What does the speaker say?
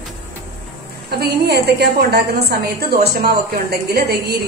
അപ്പൊ ഇനി ഏത്തക്കാപ്പം ഉണ്ടാക്കുന്ന സമയത്ത് ദോശമാവൊക്കെ ഉണ്ടെങ്കിൽ ഈ